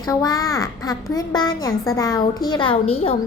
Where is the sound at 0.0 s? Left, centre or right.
Centre.